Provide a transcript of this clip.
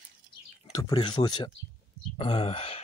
То прыйшлося.